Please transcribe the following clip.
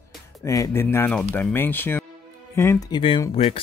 the Nano Dimension, and even